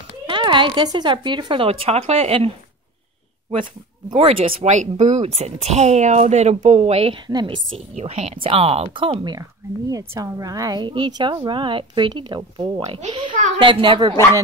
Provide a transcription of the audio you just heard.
All right, this is our beautiful little chocolate and with gorgeous white boots and tail, little boy. Let me see you hands. Oh, come here, honey. It's all right. It's all right. Pretty little boy. They've never been in.